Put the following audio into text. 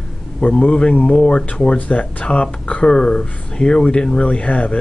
We're moving more towards that top curve. Here we didn't really have it.